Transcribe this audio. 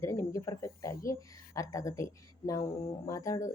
ನಿಮಗೆ ಪರ್ಫೆಕ್ಟಾಗಿ ಅರ್ಥ ಆಗುತ್ತೆ. ನಾವು ಮಾತಾಡೋ.